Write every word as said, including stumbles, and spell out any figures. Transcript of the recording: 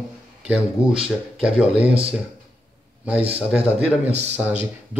que é a angústia, que é a violência, mas a verdadeira mensagem do